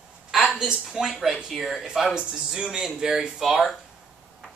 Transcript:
At this point right here, if I was to zoom in very far,